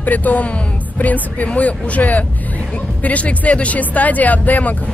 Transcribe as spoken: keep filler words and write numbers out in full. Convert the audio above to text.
Притом, в принципе, мы уже перешли к следующей стадии от демок.